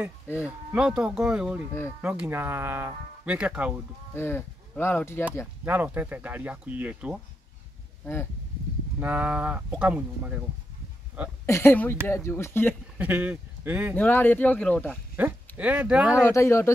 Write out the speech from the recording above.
No ũtonga ũyũ rĩ, no nginya wĩke kaũndũ. Ũrarotire atĩa? Ndarotete ngari yaku iyĩtwo na ũkamunywo magego. Mũinde njũrie. Nĩ ũrarĩte ũkĩrota? Ndĩrarota. Ũrarota iroto.